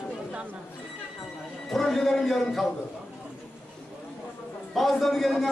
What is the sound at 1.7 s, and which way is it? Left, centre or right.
Speech, centre.